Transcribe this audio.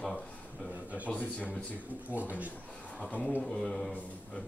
Та позиціями цих органів. А тому